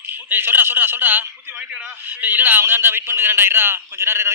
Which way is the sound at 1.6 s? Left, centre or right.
Centre.